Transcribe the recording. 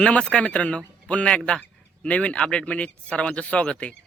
नमस्कार मित्रांनो, पुन्हा एकदा नवीन अपडेटमध्ये सर्वांचं स्वागत आहे.